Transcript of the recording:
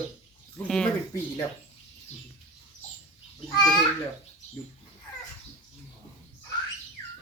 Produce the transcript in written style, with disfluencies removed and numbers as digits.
บ่กินมาเป็นปีแล้ว บ่กินแต่เฮิงแล้ว หยุด